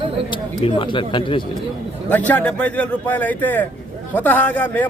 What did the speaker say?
మీరు మాట్లాడి కంటిన్యూ చేయండి. 1,75,000 రూపాయలు అయితే స్వతహాగా మేము.